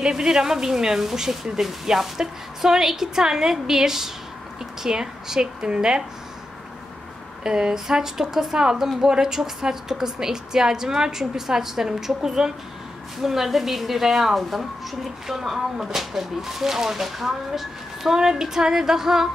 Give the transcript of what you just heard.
Gelebilir ama bilmiyorum. Bu şekilde yaptık. Sonra iki tane 1, 2 şeklinde saç tokası aldım. Bu ara çok saç tokasına ihtiyacım var. Çünkü saçlarım çok uzun. Bunları da 1 liraya aldım. Şu Lipton'u almadık tabii ki. Orada kalmış. Sonra bir tane daha.